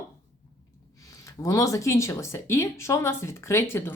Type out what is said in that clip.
Воно закінчилося. І що в нас? Відкриті.